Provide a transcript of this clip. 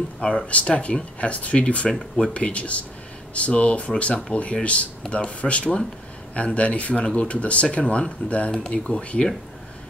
Or stacking has three different web pages. So for example, here's the first one, and then if you want to go to the second one, then you go here.